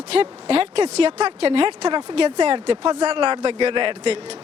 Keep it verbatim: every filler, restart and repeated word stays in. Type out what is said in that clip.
Hep herkes yatarken her tarafı gezerdi. Pazarlarda görerdik.